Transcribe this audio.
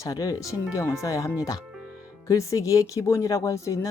신경을 써야 합니다. 글쓰기의 기본이라고 할 수 있는